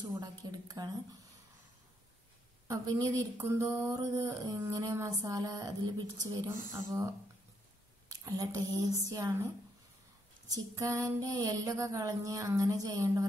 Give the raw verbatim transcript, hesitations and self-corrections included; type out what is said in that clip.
ചൂടാക്കി എടുക്കുകയാണ്. അപ്പം ഇനി ഇത് ഇരിക്കുന്തോറും ഇത് ഇങ്ങനെ മസാല അതിൽ പിടിച്ച് വരും. അപ്പോൾ നല്ല ടേസ്റ്റിയാണ്. ചിക്കന്റെ എല്ലൊക്കെ കളഞ്ഞ് അങ്ങനെ ചെയ്യേണ്ടവർ.